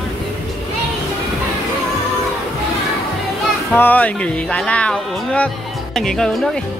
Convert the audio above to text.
Thôi nghỉ giải lao uống nước, nghỉ ngơi uống nước đi.